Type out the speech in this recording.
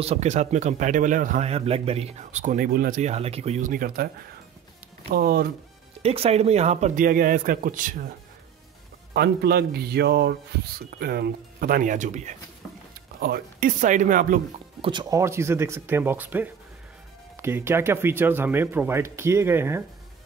सबके साथ में कंपैटिबल है। और हाँ यार, ब्लैकबेरी उसको नहीं भूलना चाहिए, हालांकि कोई यूज़ नहीं करता है। और एक साइड में यहाँ पर दिया गया है इसका कुछ अनप्लग your पता नहीं यार जो भी है। और इस साइड में आप लोग कुछ और चीज़ें देख सकते हैं बॉक्स पे कि क्या क्या फीचर्स हमें प्रोवाइड किए गए हैं।